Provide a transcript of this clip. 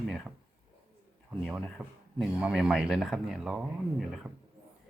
เนี่ยครับ ข้าวเหนียวนะครับนึ่งมาใหม่ๆเลยนะครับ เนี่ยร้อนอยู่เลยครับ